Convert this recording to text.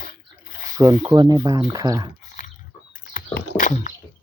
สวนครัวในบ้านค่ะ